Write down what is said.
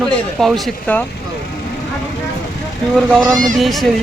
पाहू शकता, प्युअर गावरानमध्ये ही शेळी.